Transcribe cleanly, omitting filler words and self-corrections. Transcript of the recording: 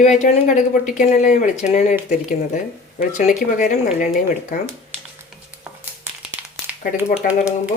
ആയിട്ടാണ് കടുക് പൊട്ടിക്കാനല്ല ഞാൻ വെളിച്ചെണ്ണയാണ് എടുത്തിരിക്കുന്നത്. വെളിച്ചെണ്ണയ്ക്ക് പകരം നല്ലെണ്ണയും എടുക്കാം. കടുക് പൊട്ടാൻ തുടങ്ങുമ്പോൾ